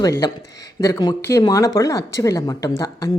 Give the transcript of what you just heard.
வெல்லம். இதற்கு முக்கியமான பொருள் அச்சு வெல்லம் மட்டும்தான்.